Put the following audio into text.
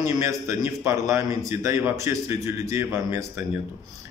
Ни места ни в парламенте, да и вообще среди людей вам места нету.